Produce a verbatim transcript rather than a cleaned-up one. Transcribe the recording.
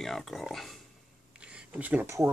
Alcohol. I'm just gonna pour.